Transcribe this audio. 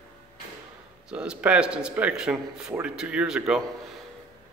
So this passed inspection 42 years ago.